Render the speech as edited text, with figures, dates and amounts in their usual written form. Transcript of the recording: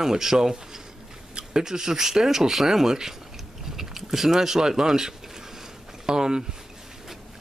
So it's a substantial sandwich. It's a nice light lunch.